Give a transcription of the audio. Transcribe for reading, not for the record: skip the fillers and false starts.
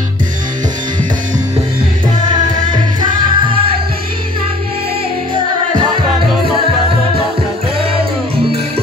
Tok gandul, tok gandul, tok gandul.